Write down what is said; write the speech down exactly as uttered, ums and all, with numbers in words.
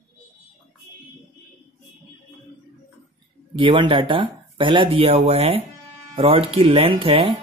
Given data पहला दिया हुआ है रॉड की लेंथ है।